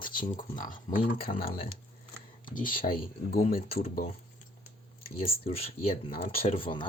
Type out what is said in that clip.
Odcinku na moim kanale. Dzisiaj gumy turbo. Jest już jedna czerwona.